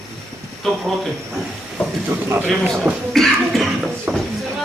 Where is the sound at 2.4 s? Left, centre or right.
Centre.